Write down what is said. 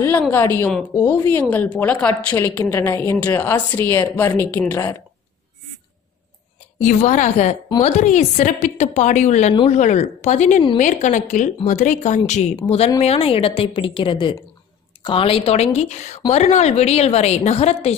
கல்லங்காடியும் ஓவியங்கள் போல காட்சியளிக்கின்றன என்று ஆசிரியர் வர்ணிக்கின்றார். இவ்வாறாக மதுரையை சிறப்பித்து பாடியுள்ள நூல்களுள் 18 மேற்கணக்கில் மதுரை காஞ்சி முதன்மையான இடத்தை பிடிக்கிறது. காலை தொடங்கி மறுநாள் விடியல் வரை நகரத்தை